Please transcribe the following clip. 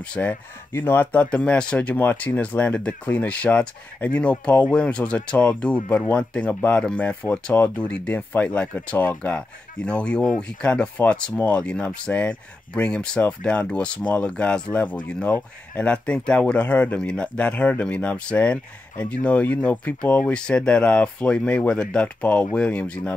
I'm saying? You know, I thought the man Sergio Martinez landed the cleaner shots. And, you know, Paul Williams was a tall dude, but one thing about him, man, for a tall dude, he didn't fight like a tall guy. You know, he kind of fought small, you know what I'm saying? Bring himself down to a smaller guy's level, you know? And I think that would have hurt him, you know, that hurt him, you know what I'm saying? And, you know, people always said that Floyd Mayweather ducked Paul Williams, you know what